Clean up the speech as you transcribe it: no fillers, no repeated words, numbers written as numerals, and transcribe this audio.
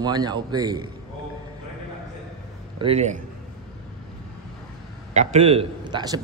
Semuanya oke. Ini ya. Kabel tak.